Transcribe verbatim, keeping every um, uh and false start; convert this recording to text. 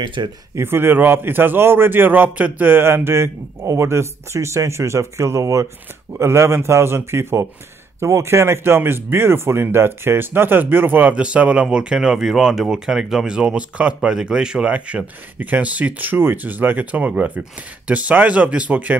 If it erupt, it has already erupted uh, and uh, over the three centuries have killed over eleven thousand people. The volcanic dome is beautiful in that case, not as beautiful as the Sabalan volcano of Iran. The volcanic dome is almost cut by the glacial action. You can see through it. It's like a tomography. The size of this volcano